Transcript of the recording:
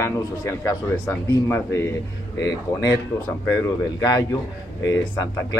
O sea, el caso de San Dimas, de Coneto, San Pedro del Gallo, Santa Clara.